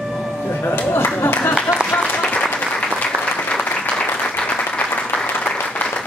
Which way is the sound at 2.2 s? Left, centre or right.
Left.